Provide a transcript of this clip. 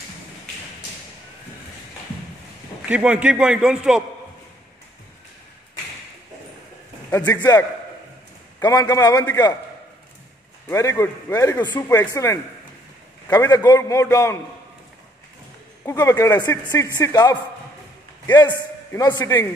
Keep going, keep going, don't stop. And zigzag. Come on, come on, Avantika. Very good, very good, super, excellent. Kavita, go more down. Sit, sit, sit off. Yes, you're not sitting.